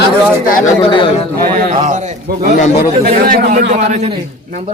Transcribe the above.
Member.